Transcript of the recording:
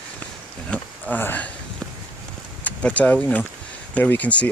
You know, but you know, there we can see